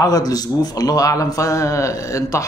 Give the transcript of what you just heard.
لظروف الله اعلم فانتحر.